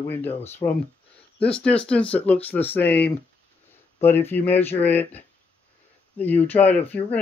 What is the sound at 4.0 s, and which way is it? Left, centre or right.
A man's voice, centre.